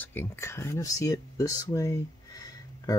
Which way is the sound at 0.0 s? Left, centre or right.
Centre.